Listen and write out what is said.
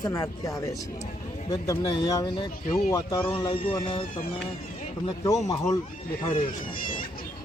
દર્શનાર્થે આવે છે. બેન, તમને અહીંયા આવીને કેવું વાતાવરણ લાગ્યું અને તમને કેવો માહોલ દેખાઈ રહ્યો છે?